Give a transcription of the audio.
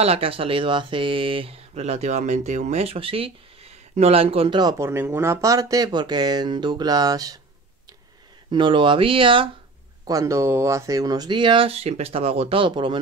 La que ha salido hace relativamente un mes o así. No la he encontrado por ninguna parte porque en Douglas no lo había. Cuando hace unos días siempre estaba agotado, por lo menos.